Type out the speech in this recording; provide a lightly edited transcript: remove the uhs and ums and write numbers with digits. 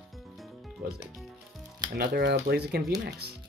Was it? Another Blaziken VMAX.